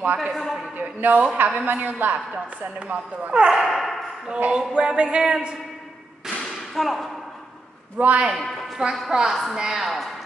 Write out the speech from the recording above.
Walk it before you do it. No, have him on your left. Don't send him off the wrong side. No grabbing hands. Tunnel. Run. Front cross now.